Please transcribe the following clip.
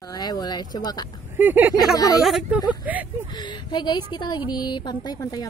Boleh, boleh. Coba, Kak. Hai guys. Hai guys, kita lagi di pantai. Pantai.